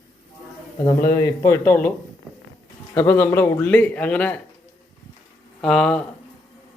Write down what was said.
അപ്പം നമ്മൾ ഇപ്പോൾ ഇട്ടുള്ളൂ. അപ്പം നമ്മുടെ ഉള്ളി അങ്ങനെ.